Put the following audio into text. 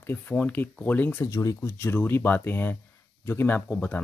आपके फ़ोन की कॉलिंग से जुड़ी कुछ ज़रूरी बातें हैं जो कि मैं आपको बताना।